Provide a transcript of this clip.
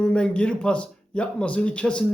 Ben geri pas yapmasını kesin.